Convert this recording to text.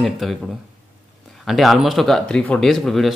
చెప్తావు ఇప్పుడు? అంటే ఆల్మోస్ట్ ఒక 3-4 డేస్ ఇప్పుడు వీడియో.